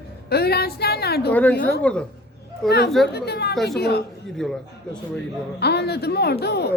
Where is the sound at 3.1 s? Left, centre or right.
Left.